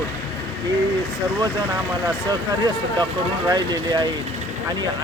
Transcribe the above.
की सर्वजण आम्हाला सहकार्यसुद्धा करून राहिलेले आहेत आणि.